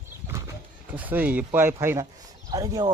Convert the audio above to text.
कसं आहे पाईप आहे ना. अरे देवा.